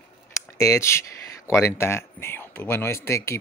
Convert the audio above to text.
Edge 40 Neo. Pues bueno, este equipo.